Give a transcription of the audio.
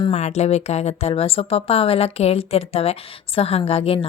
ಮಾಡಲೇಬೇಕಾಗತ್ತಲ್ವ? So ಪಾಪ ಅವೆಲ್ಲ ಕೇಳ್ತಿರ್ತವೆ. So ಹಾಗಾಗಿ.